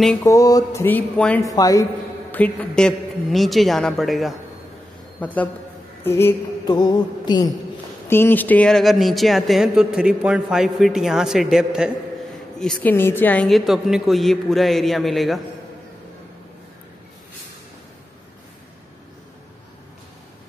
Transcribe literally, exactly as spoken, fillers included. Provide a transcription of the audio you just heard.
अपने को three point five feet depth नीचे जाना पड़ेगा, मतलब एक दो तीन, तीन स्टेयर अगर नीचे आते हैं तो three point five feet यहाँ से डेप्थ है। इसके नीचे आएंगे तो अपने को ये पूरा एरिया मिलेगा।